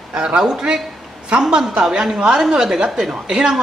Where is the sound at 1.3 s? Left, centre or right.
Centre.